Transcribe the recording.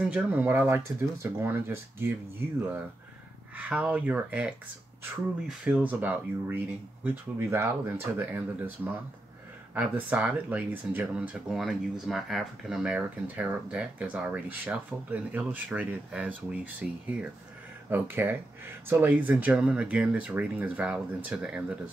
And gentlemen, what I like to do is to go on and just give you how your ex truly feels about you reading, which will be valid until the end of this month. I've decided, ladies and gentlemen, to go on and use my African American Tarot deck as already shuffled and illustrated as we see here. Okay, so ladies and gentlemen, again, this reading is valid until the end of this